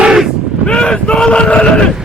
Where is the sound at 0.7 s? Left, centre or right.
Centre.